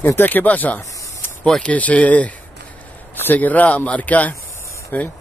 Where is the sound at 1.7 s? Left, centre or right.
Left.